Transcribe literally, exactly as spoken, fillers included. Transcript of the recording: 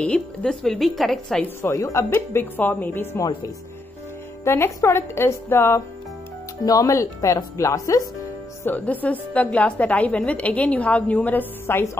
This will be correct size for you, a bit big for maybe small face. The next product is the normal pair of glasses. So this is the glass that I went with. Again, you have numerous size.